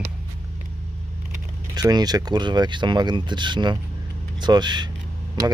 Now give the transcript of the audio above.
Czujniczek, kurwa, jakiś tam magnetyczny coś.